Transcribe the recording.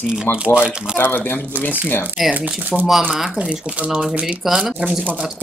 Uma gosma, estava dentro do vencimento. É, a gente informou a marca, a gente comprou na loja americana, entramos em contato com